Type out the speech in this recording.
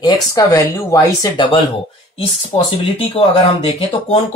X का value Y से double हो, इस पॉसिबिलिटी को अगर हम देखें तो कौन